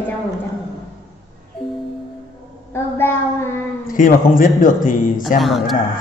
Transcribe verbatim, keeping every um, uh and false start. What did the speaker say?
Trăm phần trăm. About. Khi mà không viết được thì xem là thế nào.